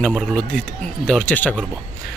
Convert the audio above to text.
নাম্বারগুলো দেওয়ার চেষ্টা করব।